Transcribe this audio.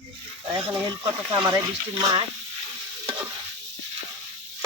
এখন হেল্প করতেছে আমার এই বৃষ্টির মা।